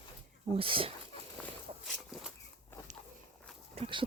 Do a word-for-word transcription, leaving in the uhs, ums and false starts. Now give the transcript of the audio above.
Ось. Так що.